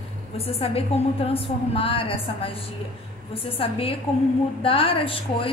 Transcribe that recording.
Você saber como transformar essa magia, você saber como mudar as coisas.